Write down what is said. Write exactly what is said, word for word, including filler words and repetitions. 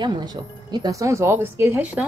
A mancha, ó. Então, são os ovos que já estão.